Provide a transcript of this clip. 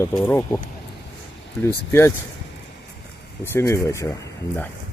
Року. Плюс 5 у 7 вечора. Да.